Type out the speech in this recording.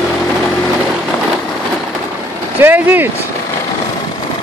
Ce zici?